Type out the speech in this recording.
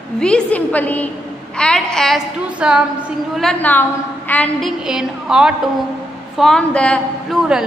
We simply add s to some singular noun ending in o to form the plural.